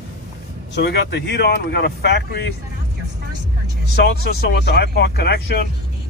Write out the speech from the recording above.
So we got the heat on, we got a factory sound system with the iPod connection.